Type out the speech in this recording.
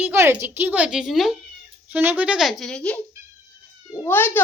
কি করেছি, কি করেছি? শুনে শুনে কোথায় গেছে দেখি? ওই তো।